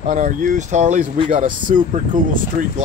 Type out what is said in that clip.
On our used Harleys, we got a super cool Street Glide.